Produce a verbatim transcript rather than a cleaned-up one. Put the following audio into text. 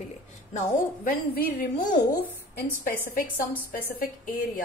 Now when we remove in specific some specific area.